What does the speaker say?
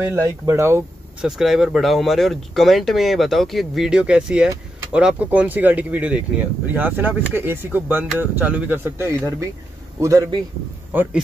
Like बढ़ाओ, subscriber बढ़ाओ हमारे, और कमेंट में ये बताओ कि वीडियो कैसी है और आपको कौन सी गाड़ी की वीडियो देखनी है। और यहाँ से ना आप इसके एसी को बंद चालू भी कर सकते हो, इधर भी उधर भी। और इस